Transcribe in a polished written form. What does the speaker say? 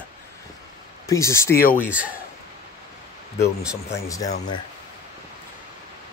Piece of steel. He's building some things down there.